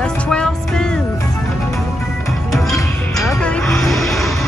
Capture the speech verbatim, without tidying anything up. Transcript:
That's twelve spins. Okay.